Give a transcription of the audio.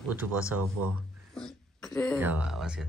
Kudu poso apa? Maghrib. Ya awas ya.